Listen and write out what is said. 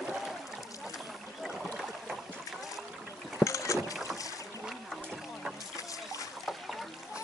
(no speech)